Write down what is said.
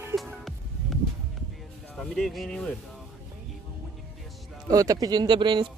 Você tá me devendo, hein, mano? Ô, tá pedindo De Bruyne.